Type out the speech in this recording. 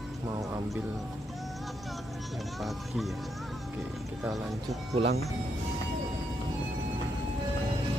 Mau ambil yang pagi ya. Oke, kita lanjut pulang.